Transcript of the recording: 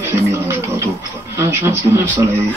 Femi Ranjuka otokufa. Je pense que mosala ye.